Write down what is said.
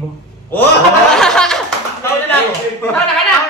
Oh! Nauna na ako. Nauna ka na!